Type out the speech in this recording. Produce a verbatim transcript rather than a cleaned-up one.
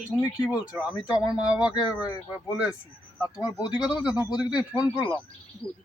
তুমি কি বলছো? আমি তো আমার মা বাবাকে এ, বলে এসেছি। আর তোমার বৌদি কথা বলছো, তোমার বৌদিকে তো আমি ফোন করলাম। বৌদি।